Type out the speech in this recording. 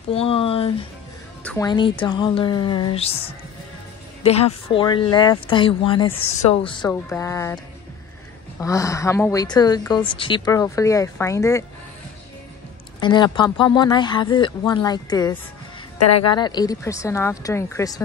One, $20. They have 4 left. I want it so, so bad. Oh, I'm gonna wait till it goes cheaper. Hopefully I find it. And then a pom-pom one. I have one like this that I got at 80% off during Christmas.